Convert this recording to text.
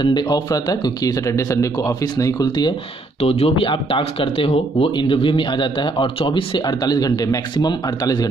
Sunday off रहता है क्योंकि सैटरडे संडे को ऑफिस नहीं खुलती है। तो जो भी आप टास्क करते हो वो इन रिव्यू में आ जाता है और 24 से 48 घंटे, मैक्सिमम 48 घंटे।